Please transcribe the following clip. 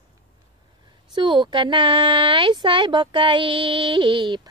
สู้กะนายสายบ่ไกล